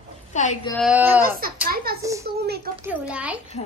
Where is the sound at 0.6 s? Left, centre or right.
Centre.